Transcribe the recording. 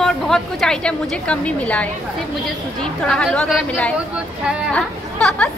और बहुत कुछ आइटम मुझे कम भी मिला है, सिर्फ मुझे सूजी थोड़ा हलवा थोड़ा मिला है। बहुत बहुत खाया।